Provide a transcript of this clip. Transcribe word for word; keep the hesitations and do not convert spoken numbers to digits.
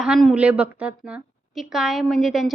लहान मुले बघतात ना, ती काय म्हणजे त्यांच्या.